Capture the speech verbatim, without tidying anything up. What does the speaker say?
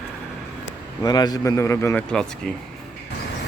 Na razie będą robione klocki.